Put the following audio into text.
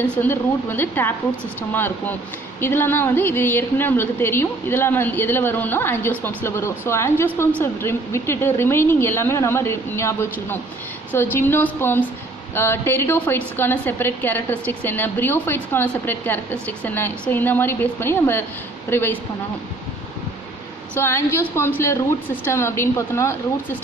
வந்து ரூட் வந்து tape root சிஸ்டமாக இருக்கும். இதெல்லாம் தான் வந்து இது ஏற்கனவே நம்மளுக்கு தெரியும். இதெல்லாம் வந்து எதில் வரும்னா ஆஞ்சியோஸ்பெர்ம்ஸில் வரும். ஸோ ஆஞ்சியோஸ்பெர்ம்ஸை விட்டுட்டு ரிமைனிங் எல்லாமே நம்ம ஞாபகம் வச்சுக்கணும். ஸோ ஜிம்னோஸ்பெர்ம்ஸ், டெரிடோஃபைட்ஸ்க்கான செப்பரேட் கேரக்டரிஸ்டிக்ஸ் என்ன, பிரியோஃபைட்ஸ்க்கான செப்பரேட் கேரக்டரிஸ்டிக்ஸ் என்ன, ஸோ இந்த மாதிரி பேஸ் பண்ணி நம்ம ரிவைஸ் பண்ணணும். ஸோ ஆஞ்சியோஸ்பெர்ம்ஸில் ரூட் சிஸ்டம் அப்படின்னு பார்த்தோம்னா ரூட் சிஸ்டம்.